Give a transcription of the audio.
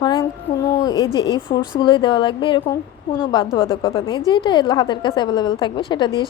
ধরেন কোনো এই যে এই ফ্রুটসগুলোই দেওয়া লাগবে এরকম কোনো বাধ্যবাধকতা নেই, যেটা হাতের কাছে অ্যাভেলেবেল থাকবে সেটা দিয়ে।